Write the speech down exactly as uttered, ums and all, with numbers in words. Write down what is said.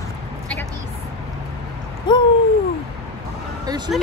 I got these. Woo! Are you sure?